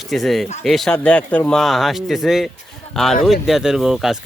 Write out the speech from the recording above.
হাসতেছে। এর সাথে দেখ তোর মা হাসতেছে, আর ওই দেখ তোর বউ কাজ।